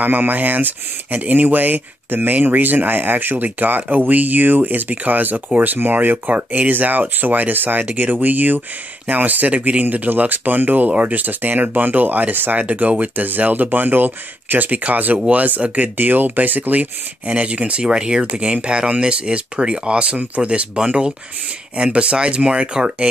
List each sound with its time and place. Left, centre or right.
0.0 s speech: right
15.1 s speech: right
15.4 s speech: right
17.3 s speech: right
17.9 s speech: centre
18.3 s speech: right